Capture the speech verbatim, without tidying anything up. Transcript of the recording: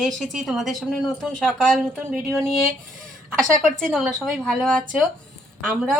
এসেছি তোমাদের সামনে নতুন সকাল, নতুন ভিডিও নিয়ে। আশা করছি তোমরা সবাই ভালো আছো। আমরা।